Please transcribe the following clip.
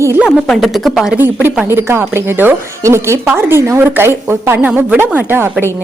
இல்லாம பண்றதுக்கு பாரதி இப்படி பண்ணிருக்கா அப்படின்னதோ, இன்னைக்கு பாரதி நான் ஒரு கை பண்ணாம விட மாட்டா அப்படின்னு.